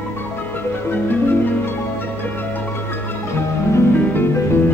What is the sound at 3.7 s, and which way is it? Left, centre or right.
Music, left.